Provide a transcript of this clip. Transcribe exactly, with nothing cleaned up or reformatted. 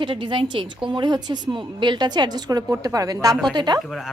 এটা design change, কোমরে হচ্ছে বেল্ট আছে, অ্যাডজাস্ট করে পরতে পারবেন। দাম কত এটা? একেবারে।